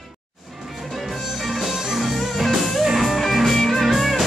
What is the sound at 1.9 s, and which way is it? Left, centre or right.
Music, centre.